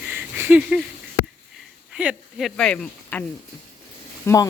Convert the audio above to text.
เฮ็ดไว้อันหม่อง